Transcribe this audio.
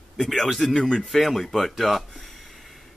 Maybe that was the Newman family, but.